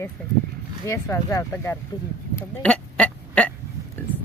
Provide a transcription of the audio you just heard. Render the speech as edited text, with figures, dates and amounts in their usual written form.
વેસવા જાવ તગાર ભરી ખબર.